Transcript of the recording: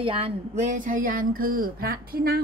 ยันเวชยันต์คือพระที่นั่ง